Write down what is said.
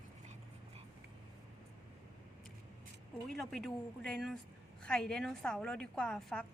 อุ้ยเราไปดูไข่ไดโนเสาร์เราดีกว่าฟัก